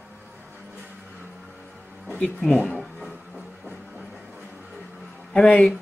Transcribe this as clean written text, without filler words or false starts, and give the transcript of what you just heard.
ඉක්මවුණු. හැබැයි.